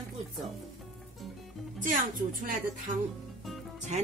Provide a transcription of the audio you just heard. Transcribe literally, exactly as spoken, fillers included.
步骤，这样煮出来的汤才。